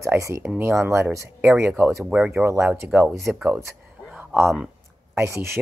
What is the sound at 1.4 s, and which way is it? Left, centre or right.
Speech, right.